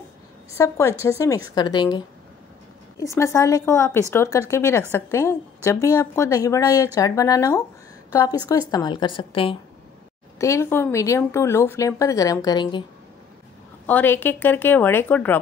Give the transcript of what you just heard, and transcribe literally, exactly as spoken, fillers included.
सबको अच्छे से मिक्स कर देंगे। इस मसाले को आप स्टोर करके भी रख सकते हैं। जब भी आपको दही बड़ा या चाट बनाना हो तो आप इसको इस्तेमाल कर सकते हैं। तेल को medium to low flame पर गरम करेंगे और एक एक करके वड़े को ड्रॉप।